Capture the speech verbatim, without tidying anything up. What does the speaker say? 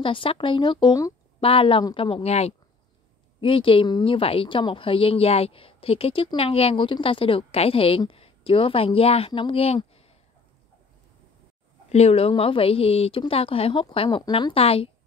Ta sắc lấy nước uống ba lần trong một ngày. Duy trì như vậy trong một thời gian dài thì cái chức năng gan của chúng ta sẽ được cải thiện, chữa vàng da, nóng gan. Liều lượng mỗi vị thì chúng ta có thể hút khoảng một nắm tay.